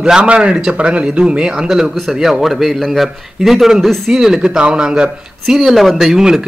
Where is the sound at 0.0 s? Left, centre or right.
Centre.